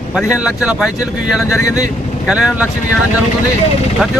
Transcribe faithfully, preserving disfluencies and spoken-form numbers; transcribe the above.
పదిహేను లక్షల పైచీలకు ఇవ్వడం జరిగింది. కళ్యాణ లక్ష్మి ఇవ్వడం జరుగుతుంది. ప్రతి.